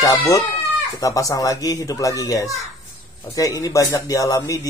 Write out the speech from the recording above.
Cabut, kita pasang lagi, hidup lagi guys. Oke, ini banyak dialami di